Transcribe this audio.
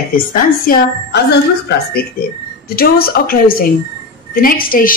Stansiya Azadlıq prospekti. The doors are closing. The next station.